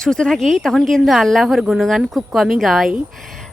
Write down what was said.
সুস্থ থাকি তখন কিন্তু আল্লাহর গুণগান খুব কমই গাই।